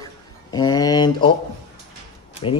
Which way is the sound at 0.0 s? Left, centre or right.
Centre.